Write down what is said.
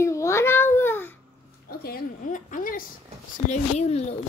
1 hour. Okay, I'm gonna slow down a little bit.